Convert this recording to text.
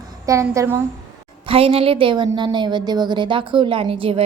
त्यानंतर मग फायनली देवांना नैवेद्य वगैरे दाखवलं आणि जेवायला.